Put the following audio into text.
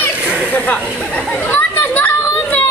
Mach das noch eine Runde!